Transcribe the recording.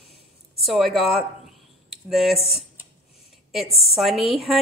So I got this. It's Sunny.